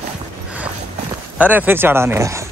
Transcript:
अरे फिर चढ़ा नहीं।